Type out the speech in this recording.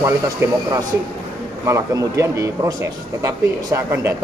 Kualitas demokrasi malah kemudian diproses. Tetapi saya akan datang.